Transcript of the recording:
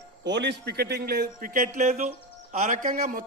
Police picketing లేదు, picket లేదు. ఆ రకంగా.